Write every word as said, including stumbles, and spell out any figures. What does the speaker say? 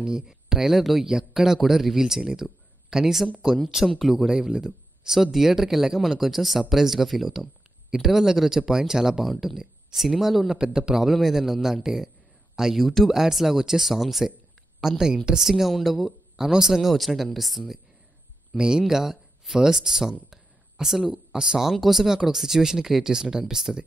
ట్రైలర్లో ఎక్కడా కూడా రివీల్ చేయలేదు, కనీసం కొంచెం క్లూ కూడా ఇవ్వలేదు. సో థియేటర్కి వెళ్ళాక మనం కొంచెం సర్ప్రైజ్డ్గా ఫీల్ అవుతాం. ఇంటర్వెల్ దగ్గర వచ్చే పాయింట్ చాలా బాగుంటుంది. సినిమాలో ఉన్న పెద్ద ప్రాబ్లం ఏదైనా ఉందా అంటే ఆ యూట్యూబ్ యాడ్స్ లాగా వచ్చే సాంగ్సే. అంత ఇంట్రెస్టింగ్గా ఉండవు, అనవసరంగా వచ్చినట్టు అనిపిస్తుంది. మెయిన్గా ఫస్ట్ సాంగ్, అసలు ఆ సాంగ్ కోసమే అక్కడ ఒక సిచ్యువేషన్ క్రియేట్ చేసినట్టు అనిపిస్తుంది.